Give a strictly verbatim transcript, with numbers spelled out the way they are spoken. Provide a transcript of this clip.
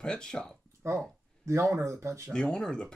Pet shop. Oh, the owner of the pet shop. The owner of the